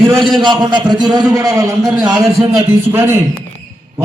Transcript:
ఈ రోజే కాకుండా ప్రతిరోజు కూడా వాళ్ళందరినీ ఆదర్శంగా తీసుకొని.